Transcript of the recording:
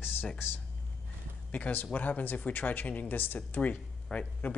6. Because what happens if we try changing this to 3, right? It'll be